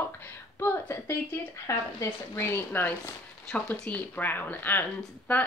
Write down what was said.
But they did have this really nice chocolatey brown, and that